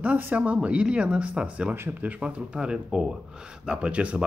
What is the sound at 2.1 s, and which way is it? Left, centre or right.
Speech, centre.